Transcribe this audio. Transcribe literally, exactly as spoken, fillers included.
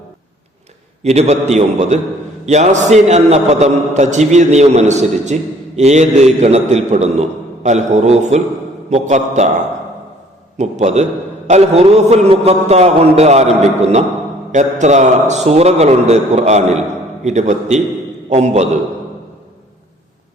ഇരുപത്തിയൊമ്പത്. യാസീൻ എന്ന പദം തജ്വീദ് നിയമമനുസരിച്ച് ഏത് ഗണത്തിൽപ്പെടുന്നു? അൽ ഹുറൂഫുൽ മുഖത്ത. മുപ്പത്. അൽ ഹുറൂഫുൽ മുഖത്ത കൊണ്ട് ആരംഭിക്കുന്ന എത്ര സൂറകളുണ്ട് ഖുർആനിൽ? ഇരുപത്തി ഒമ്പത്.